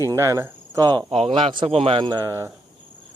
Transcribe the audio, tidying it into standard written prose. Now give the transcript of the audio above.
กิ่งได้นะ ก็ออกรากสักประมาณ